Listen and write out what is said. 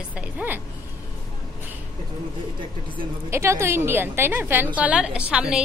Size. হ্যাঁ, এটাও তো ইন্ডিয়ান, তাই না? ভ্যান কলার, সামনে।